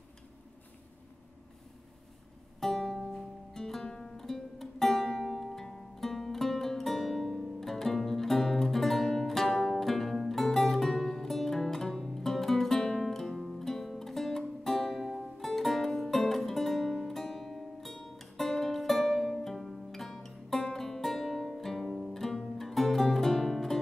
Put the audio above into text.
(no speech)